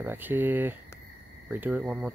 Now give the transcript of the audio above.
Go back here, redo it one more